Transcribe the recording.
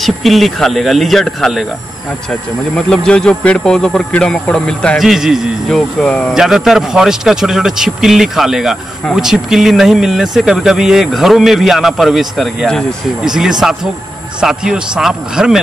छिपकली खा लेगा, लिजर्ड खा लेगा। अच्छा, मतलब जो जो पेड़ पौधों पर कीड़ा मकोड़ा मिलता है। जी। जो ज्यादातर फॉरेस्ट का छोटे छोटे छिपकली खा लेगा। वो छिपकली नहीं मिलने से कभी कभी ये घरों में भी आना प्रवेश कर गया है। इसलिए साथियों सांप घर में।